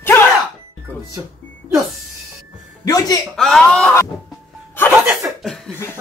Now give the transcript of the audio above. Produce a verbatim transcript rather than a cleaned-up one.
キャラよし。良一。ああ。花です。